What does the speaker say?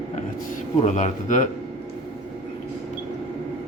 Evet, buralarda da.